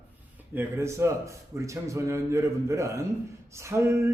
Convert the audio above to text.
예, 그래서 우리 청소년 여러분들은 살